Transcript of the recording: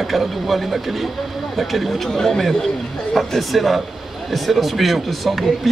Cara do gol ali naquele último momento. A terceira substituição do